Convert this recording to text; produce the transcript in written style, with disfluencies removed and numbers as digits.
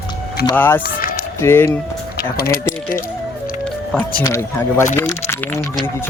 বাস, train, এখন হেঁটে হেঁটে পাচ্ছি না। আগে বাড়ি যাই, দেন যদি কিছু।